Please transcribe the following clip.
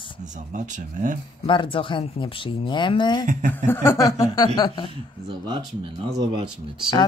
Zobaczymy. Bardzo chętnie przyjmiemy. Zobaczmy, no zobaczmy.